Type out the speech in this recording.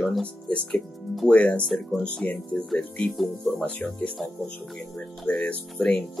Es que puedan ser conscientes del tipo de información que están consumiendo en redes frente.